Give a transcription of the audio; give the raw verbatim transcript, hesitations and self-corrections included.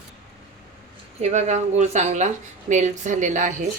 हे बघा, गूळ चांगला मेल्ट झालेला आहे.